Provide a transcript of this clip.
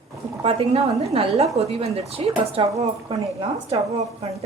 இப்போ பார்த்திங்கன்னா வந்து நல்லா கொதி வந்துடுச்சு. இப்போ ஸ்டவ் ஆஃப் பண்ணிடலாம். ஸ்டவ் ஆஃப் பண்ணிட்டு